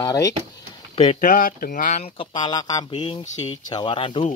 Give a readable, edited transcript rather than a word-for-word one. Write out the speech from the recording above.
Menarik, beda dengan kepala kambing si Jawarandu.